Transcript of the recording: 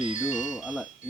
ಇದು ಅಲ್ಲ.